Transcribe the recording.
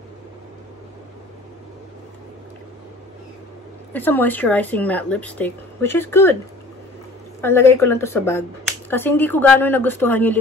It's a moisturizing matte lipstick, which is good. Palagay ko lang to sa bag. Kasi hindi ko gaano nagustuhan yung